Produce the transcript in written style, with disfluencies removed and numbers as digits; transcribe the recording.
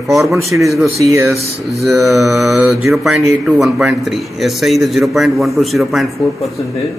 Carbon steel is CS 0.8 to 1.3, SI the 0.1 to 0.4 percentage.